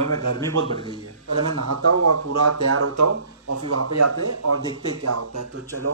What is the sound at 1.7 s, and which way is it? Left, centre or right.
Speech, right.